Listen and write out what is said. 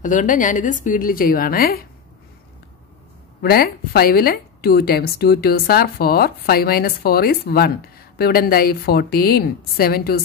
അതുകൊണ്ട് ഞാനിത് സ്പീഡിൽ ചെയ്യുവാണേ. ഇവിടെ 5-ൽ 2 times, 2 2s are 4, 5 minus 4 is 1. അപ്പോൾ ഇവിടെ എന്തായി? 14. 7 2.